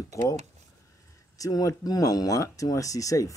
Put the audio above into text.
Kọ́ tí wọ́n mọ̀ wọ́n, tí wọ́n ṣiṣẹ́.